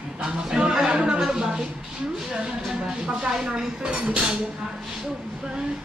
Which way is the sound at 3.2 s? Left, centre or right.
Centre.